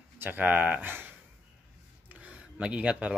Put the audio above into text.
Tsaka mag-ingat para.